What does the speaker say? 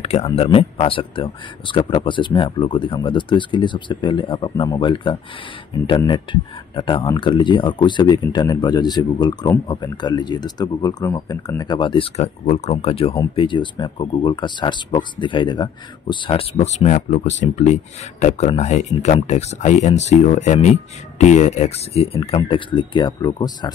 के अंदर में पा सकते हो। उसका पूरा प्रोसेस मैं आप लोगों को दिखाऊंगा। दोस्तों इसके लिए सबसे पहले आप अपना मोबाइल का internet data on कर लीजिए और कोई सा भी एक इंटरनेट ब्राउजर जैसे Google Chrome open कर लीजिए। दोस्तों Google Chrome open करने के बाद इसका गूगल क्रोम का जो होम पेज है उसमें आपको गूगल का सर्च बॉक्स दिखाई देगा। उस सर्च बॉक्स में आप लोग को सिंपली टाइप करना है income tax, INCOMETAX, income tax लिख के आप लोग को सर्च।